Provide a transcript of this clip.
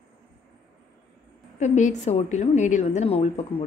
இப்போ பீட்ஸை ஒட்டிலும் நீடில் வந்து நம்ம உள்பக்கம்.